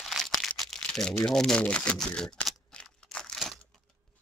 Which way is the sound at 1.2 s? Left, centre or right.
Centre.